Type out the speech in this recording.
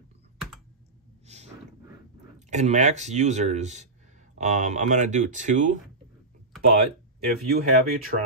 And max users, I'm gonna do 2, but if you have a